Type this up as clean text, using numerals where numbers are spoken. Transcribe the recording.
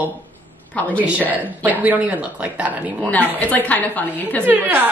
Probably change it. Like, we don't even look like that anymore. No, it's like kind of funny because we look